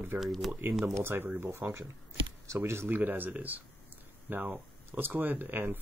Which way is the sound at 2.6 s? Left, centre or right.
Right.